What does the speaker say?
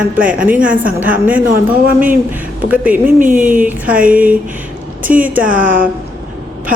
แปลกอันนี้งานสั่งทำแน่นอน เพราะว่าไม่ปกติไม่มีใคร ที่จะ